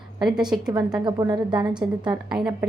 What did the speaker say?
మరింత శక్తివంతంగా పునరుత్థానం చెందుతారు. అయినప్పటికీ.